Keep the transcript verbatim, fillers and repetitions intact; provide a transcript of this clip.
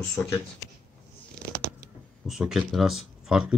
Soket. Bu soket biraz farklı.